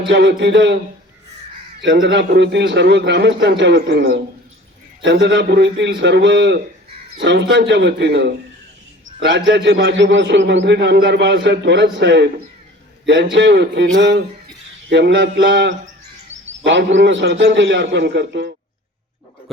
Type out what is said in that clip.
वतीनं, चंदनापुरीतील सर्व ग्रामस्थांच्या वतीनं, चंदनापुरीतील सर्व संस्थांच्या वतीनं, राज्याचे माजी महसूल मंत्री नामदार बाळासाहेब थोरात साहेब यांच्या वतीनं यमनाथला भावपूर्ण श्रद्धांजली अर्पण करतो.